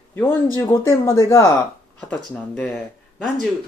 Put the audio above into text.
45点までが20歳なんで、何十、